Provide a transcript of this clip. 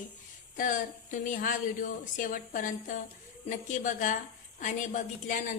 तर तुम्ही हा व्हिडिओ शेवटपर्यंत नक्की बघा आणि बघितल्यानंतर.